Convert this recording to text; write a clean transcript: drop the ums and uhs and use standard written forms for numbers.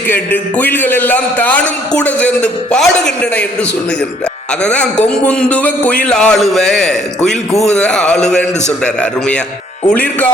கேட்டு குயில்கள் எல்லாம் தானும் கூட சேர்ந்து பாடுகின்றன என்று சொல்லுகின்றார். அததான் கொங்குந்துவ குயில் ஆளுவ, குயில் கூவுதான் ஆளுவ என்று சொல்றார். அருமையா. குளிர்.